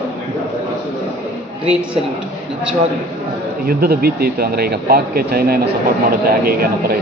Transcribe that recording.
Great salute ನಿಜವಾಗ್ಲೂ. ಯುದ್ಧದ ಭೀತಿ ಇತ್ತು ಅಂದರೆ ಈಗ ಪಾಕ್ಗೆ ಚೈನಾ ಏನೋ ಸಪೋರ್ಟ್ ಮಾಡುತ್ತೆ, ಹಾಗೆ ಹೀಗೆ ಅನ್ನೋ ಥರ.